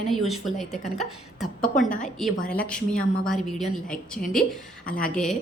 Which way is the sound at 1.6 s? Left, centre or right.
Left.